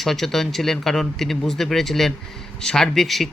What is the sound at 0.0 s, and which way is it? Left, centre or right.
A man's voice, centre.